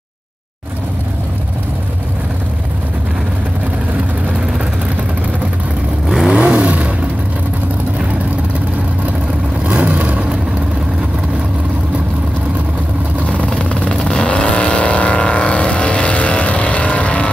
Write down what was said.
(no speech)